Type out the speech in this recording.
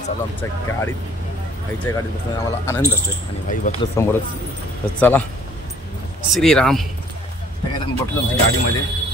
चालू आमच्या गाडीत, भाईच्या गाडीत बसून आम्हाला आनंद असतो आणि भाई बसलो समोरच. तर चला श्रीराम. तर काय आम्ही बसलो आमच्या गाडीमध्ये.